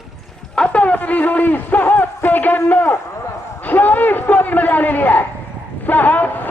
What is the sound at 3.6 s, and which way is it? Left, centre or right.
A man's voice, left.